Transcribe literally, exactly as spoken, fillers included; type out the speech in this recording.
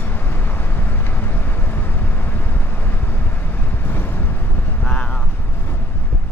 Wow.